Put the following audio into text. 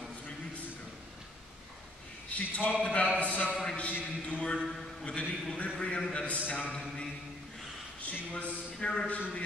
3 weeks ago. She talked about the suffering she'd endured with an equilibrium that astounded me. She was spiritually